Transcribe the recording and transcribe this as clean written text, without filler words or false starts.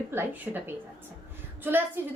Reply সেটা পেয়ে যাচ্ছেন। চলে আসছি যদি।